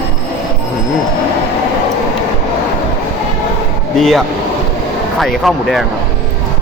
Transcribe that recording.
ดีอะ ไข่ข้าวหมูแดงอะ